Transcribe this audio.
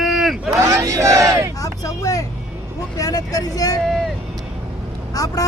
આપ સૌએ ખૂબ મહેનત કરી છે. આપણા.